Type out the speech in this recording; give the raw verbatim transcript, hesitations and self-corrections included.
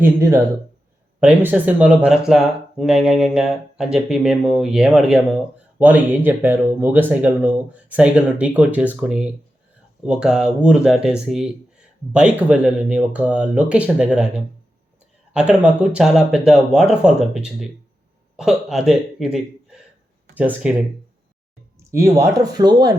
హిందీ రాదు. Prime minister సినిమాలో భరత్లా ంగ అని చెప్పి మేము ఏం అడిగామో వాళ్ళు ఏం చెప్పారు, మూగ సైగలను సైగలను డీకోడ్ చేసుకుని ఒక ఊరు దాటేసి బైక్ వెళ్ళలేని ఒక లొకేషన్ దగ్గర ఆగాం. అక్కడ మాకు చాలా పెద్ద వాటర్ ఫాల్ కనిపించింది. అదే ఇది, జస్ట్ కిడింగ్. ఈ water flow and.